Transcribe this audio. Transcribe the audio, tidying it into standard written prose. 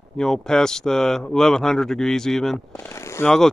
You know, past 1100 degrees even. And I'll go